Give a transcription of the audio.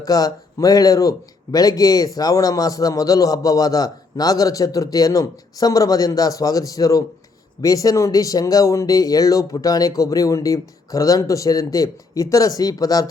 ಮಹಿಳೆಯರು ಬೆಳಗ್ಗೆಯೇ ಶ್ರಾವಣ ಮಾಸದ ಮೊದಲ ಹಬ್ಬವಾದ ನಾಗರ ಚತುರ್ಥಿಯನ್ನು ಸಂಭ್ರಮದಿಂದ ಸ್ವಾಗತಿಸಿದರು. ಬೇಸನ್ ಉಂಡಿ, ಶೇಂಗಾ ಉಂಡಿ, ಎಳ್ಳು, ಪುಟಾಣಿ, ಕೊಬ್ಬರಿ ಉಂಡಿ, ಕರದಂಟು ಸೇರಿದಂತೆ ಇತರ ಸಿಹಿ ಪದಾರ್ಥ.